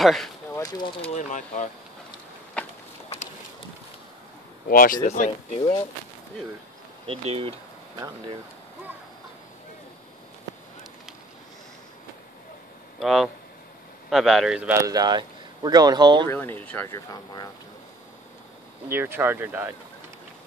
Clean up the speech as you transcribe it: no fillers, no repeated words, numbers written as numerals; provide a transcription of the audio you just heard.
Yeah, why'd you walk all the way to my car? Did it, like, Wash this thing. Dew out? Dude. Hey, dude. Mountain Dew. Well, my battery's about to die. We're going home. You really need to charge your phone more often. Your charger died.